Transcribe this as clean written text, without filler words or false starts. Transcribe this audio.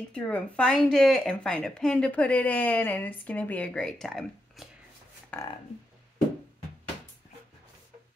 Through and find it and find a pin to put it in, and it's going to be a great time.